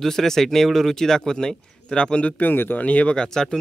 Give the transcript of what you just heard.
दुसऱ्या साईडने एवढं रुची दाखवत नाही, तर आपण दूध पिऊन घेतो. आणि हे बघा, चाटून.